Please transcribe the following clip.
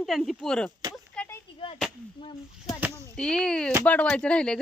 त्यांची पोरं. ती बडवायचं राहिले.